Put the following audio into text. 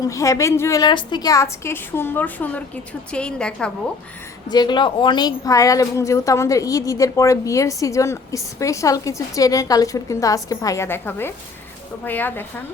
Haven jewellers থেকে আজকে সুন্দর সুন্দর কিছু চেইন দেখাবো, যেগুলো অনেক ভাইরাল এবং যেহেতু আমাদের ঈদের পরে বিয়ের সিজন, স্পেশাল কিছু চেনের কালেকশন কিন্তু আজকে ভাইয়া দেখাবে। তো ভাইয়া দেখান।